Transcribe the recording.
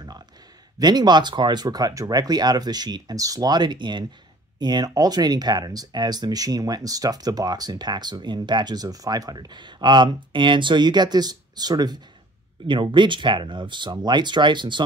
Not. Vending box cards were cut directly out of the sheet and slotted in alternating patterns as the machine went and stuffed the box in batches of 500. And so you get this sort of, ridged pattern of some light stripes and some